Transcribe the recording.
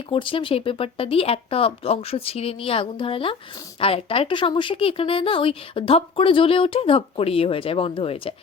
করছিলাম সেই পেপারটা দিয়ে একটা অংশ ছিঁড়ে নিয়ে আগুন ধরালাম। আর আরেকটা সমস্যা কি, এখানে না ওই ধপ করে জ্বলে ওঠে, ধপ করে ইয়ে হয়ে যায়, বন্ধ হয়ে যায়।